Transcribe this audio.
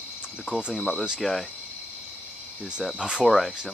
The cool thing about this guy is that before I accidentally